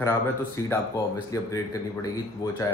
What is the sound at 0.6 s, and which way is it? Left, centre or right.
Speech, centre.